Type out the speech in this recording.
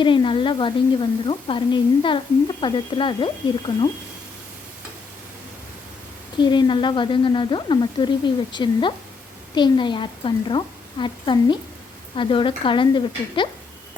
கீரை நல்லா வதங்கி வந்துடும். பாருங்கள், இந்த பதத்தில் அது இருக்கணும். கீரை நல்லா வதங்கினதும் நம்ம துருவி வச்சுருந்த தேங்காய் ஆட் பண்ணுறோம். ஆட் பண்ணி அதோடு கலந்து விட்டுட்டு.